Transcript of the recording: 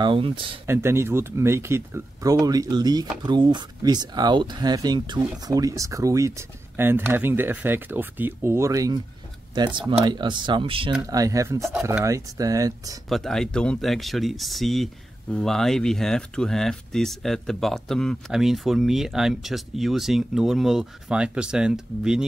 And then it would make it probably leak proof without having to fully screw it and having the effect of the O-ring. That's my assumption. I haven't tried that, but I don't actually see why we have to have this at the bottom. I mean, for me, I'm just using normal 5% vinegar.